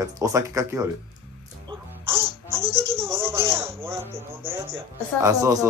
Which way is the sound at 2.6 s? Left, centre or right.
Right.